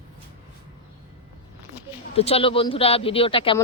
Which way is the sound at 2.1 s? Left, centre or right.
Left.